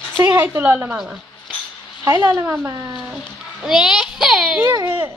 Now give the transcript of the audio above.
Say hi to Lola Mama. Hi, Lola Mama. Here.